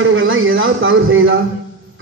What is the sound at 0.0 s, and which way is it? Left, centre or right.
A man's voice, right.